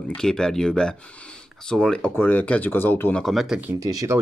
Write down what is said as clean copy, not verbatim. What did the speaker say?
képernyőbe. Szóval akkor kezdjük az autónak a megtekintését. Ahogy